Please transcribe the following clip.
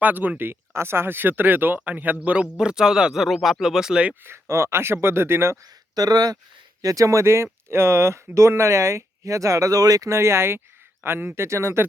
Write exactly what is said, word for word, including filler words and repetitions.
पाच गुंठे असा हा क्षेत्र येतो आणि ह्यात बरोबर चौदा हजार रोप आपलं बसलं आहे अशा पद्धतीनं. तर याच्यामध्ये दोन नळ्या आहे, ह्या झाडाजवळ एक नळी आहे आणि त्याच्यानंतर.